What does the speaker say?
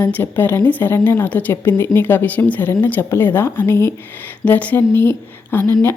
చెప్పారని శరణ్య నాతో చెప్పింది. నీకు ఆ విషయం శరణ్య చెప్పలేదా అని దర్శన్ని అనన్య.